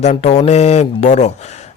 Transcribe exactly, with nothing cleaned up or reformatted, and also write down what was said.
ময়দানটা অনেক বড়।